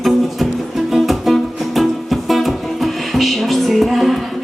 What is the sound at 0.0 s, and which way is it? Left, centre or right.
Music, centre.